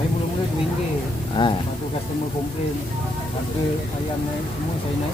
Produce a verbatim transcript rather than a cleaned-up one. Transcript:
Saya mula-mula dua ringgit. Ha. Lepas tu customer komplain harga ayam naik semua, saya naik.